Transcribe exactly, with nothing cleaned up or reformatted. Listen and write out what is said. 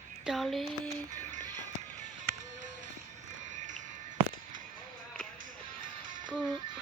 Jolly.